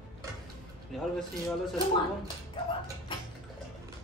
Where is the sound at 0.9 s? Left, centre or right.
Centre.